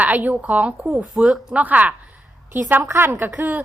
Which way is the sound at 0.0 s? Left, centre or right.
Right.